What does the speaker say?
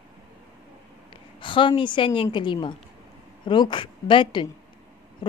Khamisan, yang kelima. Rukbatun.